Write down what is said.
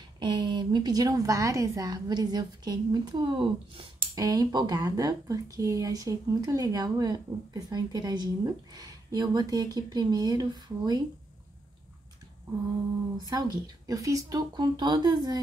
Me pediram várias árvores, eu fiquei muito empolgada, porque achei muito legal o pessoal interagindo. E eu botei aqui primeiro foi o salgueiro. Eu fiz com todas